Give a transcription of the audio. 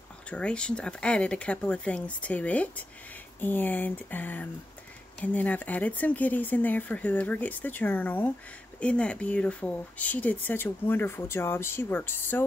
Alterations. I've added a couple of things to it, and then I've added some goodies in there for whoever gets the journal. Isn't that beautiful? She did such a wonderful job. She worked so